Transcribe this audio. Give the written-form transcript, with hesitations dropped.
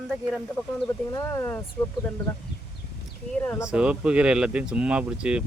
இந்த கீரை இந்த பக்கம் வந்து பார்த்தீங்கன்னா சிவப்பு தண்டு தான். கீரை நல்லா சிவப்பு கீரை எல்லாத்தையும் சும்மா பிடிச்சி.